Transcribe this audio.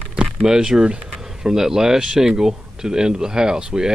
Measured from that last shingle to the end of the house. We